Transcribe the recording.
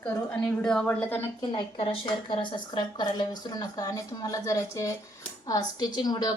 करू. आणि व्हिडिओ आवडला तर नक्की लाईक करा, शेअर करा, सबस्क्राईब करायला विसरू नका. आणि तुम्हाला जर याचे स्टिचिंग व्हिडिओ.